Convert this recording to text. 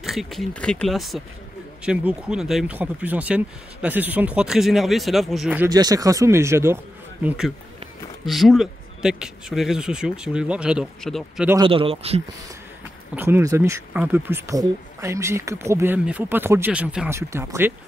Très clean, très classe. J'aime beaucoup. On a des M3 un peu plus ancienne. La C63 très énervée, celle-là, je le dis à chaque rasso, mais j'adore. Donc, Joule Tech sur les réseaux sociaux, si vous voulez le voir, j'adore, j'adore, j'adore, j'adore, j'adore. Entre nous, les amis, je suis un peu plus pro AMG que pro BM, mais faut pas trop le dire, je vais me faire insulter après.